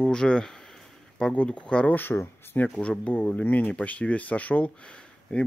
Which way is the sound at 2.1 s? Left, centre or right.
Left.